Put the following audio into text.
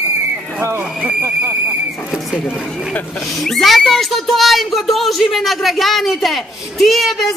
Затоа што тоа им го должиме на граѓаните. Тие без